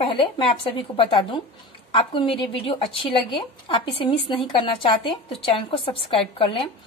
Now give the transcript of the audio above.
पहले मैं आप सभी को बता दूं, आपको मेरी वीडियो अच्छी लगे, आप इसे मिस नहीं करना चाहते तो चैनल को सब्सक्राइब कर लें।